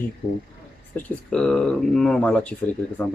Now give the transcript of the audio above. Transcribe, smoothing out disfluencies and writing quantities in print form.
Cu... Să știți că nu numai la CFR cred că s-a